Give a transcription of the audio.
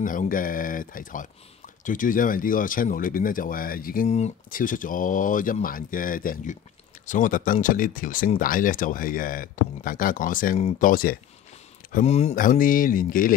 享嘅題材。最主要因為呢個 channel 裏邊呢，就已經超出咗1萬嘅訂閱，所以我特登出呢條聲帶呢，就係同大家講一聲多謝。響呢年幾嚟。